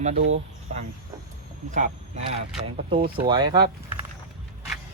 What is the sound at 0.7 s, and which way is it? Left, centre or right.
Speech, centre.